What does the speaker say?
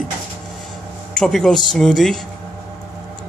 Tropical smoothie.